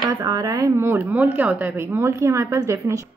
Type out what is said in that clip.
पास आ रहा है मोल। मोल क्या होता है भाई? मोल की हमारे पास डेफिनेशन।